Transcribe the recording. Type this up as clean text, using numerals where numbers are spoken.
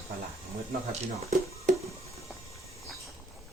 ปลาร้าให้หมดเนาะครับพี่น้อง